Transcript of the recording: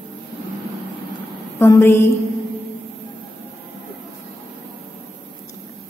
ભમરી.